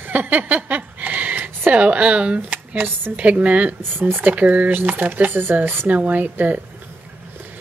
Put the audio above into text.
So, here's some pigments and stickers and stuff. This is a Snow White that